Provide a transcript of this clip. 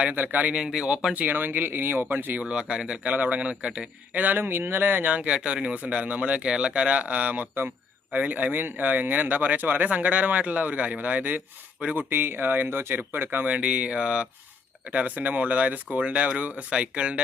കാര്യം തൽക്കാലം ഇനി എന്ത് ഓപ്പൺ ചെയ്യണമെങ്കിൽ ഇനി ഓപ്പൺ ചെയ്യുള്ളൂ. ആ കാര്യം തൽക്കാലം അത് അവിടെ അങ്ങനെ നിൽക്കട്ടെ. ഏതായാലും ഇന്നലെ ഞാൻ കേട്ട ഒരു ന്യൂസ് ഉണ്ടായിരുന്നു. നമ്മൾ കേരളക്കാര മൊത്തം I mean എങ്ങനെ എന്താ പറയുക, വളരെ സങ്കടകരമായിട്ടുള്ള ഒരു കാര്യം. അതായത് ഒരു കുട്ടി എന്തോ ചെരുപ്പ് എടുക്കാൻ വേണ്ടി ടെറസിന്റെ മുകളിൽ, അതായത് സ്കൂളിന്റെ ഒരു സൈക്കിളിന്റെ